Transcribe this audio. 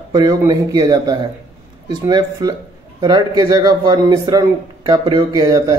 प्रयोग नहीं किया जाता है। इसमें रड के जगह पर मिश्रण का प्रयोग किया जाता है।